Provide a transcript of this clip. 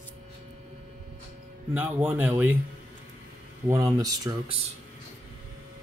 Not one Ellie, one on the strokes.